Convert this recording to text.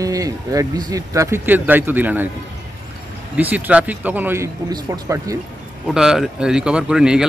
DC ট্রাফিককে দায়িত্ব দিলেন আর কি। ডিসি ট্রাফিক তখন ওই পুলিশ ফোর্স পাঠিয়ে ওটা রিকভার করে নিয়ে গেল।